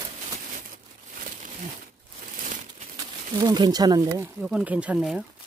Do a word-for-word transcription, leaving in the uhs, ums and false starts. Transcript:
요건 괜찮은데, 요건 괜찮네요.